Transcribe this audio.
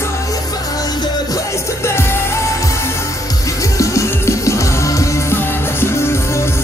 You find a place to be. You're gonna lose the plot before the truth will.